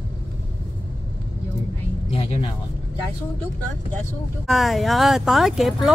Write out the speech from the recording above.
Nhà chỗ nào ạ? Chạy xuống chút nữa, chạy xuống chút. Trời ơi, tới kịp luôn.